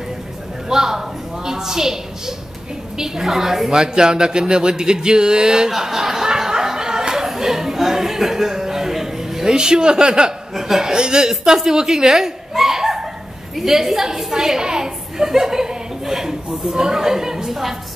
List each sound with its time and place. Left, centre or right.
0.7 s a woman's voice: centre
5.7 s a sound: centre
10.5 s chuckle: centre
13.6 s a woman's voice: centre